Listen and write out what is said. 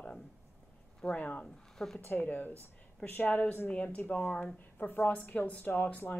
Brown, for potatoes, for shadows in the empty barn, for frost-killed stalks lying